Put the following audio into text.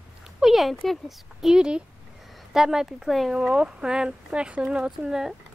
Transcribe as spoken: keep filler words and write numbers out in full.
Oh yeah, and here's Miss Beauty. That might be playing a role. I'm actually noticing that.